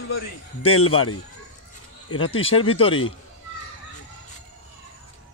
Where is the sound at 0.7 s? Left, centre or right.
Left.